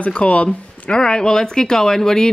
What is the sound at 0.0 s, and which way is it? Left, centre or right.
Speech, left.